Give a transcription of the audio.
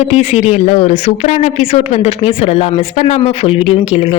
சீரியல்ல ஒரு சூப்பரான எபிசோட் வந்திருக்குன்னே சொல்லலாம். மிஸ் பண்ணாம ஃபுல் வீடியோவும் கேளுங்க.